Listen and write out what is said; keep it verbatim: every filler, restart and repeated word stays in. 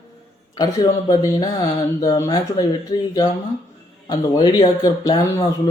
கடைசியில் வந்து பார்த்தீங்கன்னா இந்த மேட்சோட வெற்றிக்காம அந்த white yorker plan நான் சொல்லுவேன்.